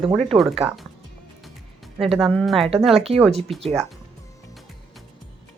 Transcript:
കൂടി ഇട്ട് കൊടുക്കാം. എന്നിട്ട് നന്നായിട്ടൊന്ന് ഇളക്കി യോജിപ്പിക്കുക.